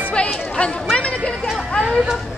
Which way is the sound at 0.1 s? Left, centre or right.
Left.